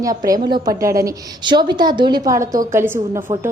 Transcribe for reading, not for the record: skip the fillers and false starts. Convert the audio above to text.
ప్రేమలో పడ్డాడని, శోభితా ధూళిపాళతో కలిసి ఉన్న ఫోటో.